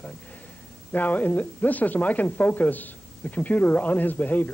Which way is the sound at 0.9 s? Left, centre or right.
Left.